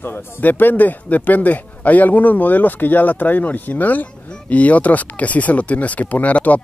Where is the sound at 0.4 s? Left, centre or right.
Left.